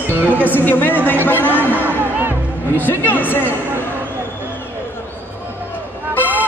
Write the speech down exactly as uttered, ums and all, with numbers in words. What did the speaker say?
Porque sin Diomedes no hay banana. Sí, señor. Dice.